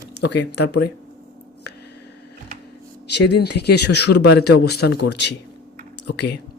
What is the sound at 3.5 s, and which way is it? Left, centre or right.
Speech, left.